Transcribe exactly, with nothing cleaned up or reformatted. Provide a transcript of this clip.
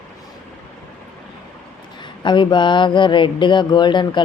అవి బాగా రెడ్గా గోల్డెన్ కలర్.